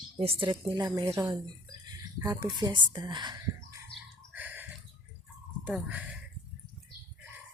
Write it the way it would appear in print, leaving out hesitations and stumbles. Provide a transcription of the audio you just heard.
Yung street nila mayroon. Happy Fiesta. Ito.